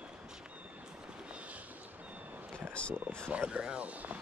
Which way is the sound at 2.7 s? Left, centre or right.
Left.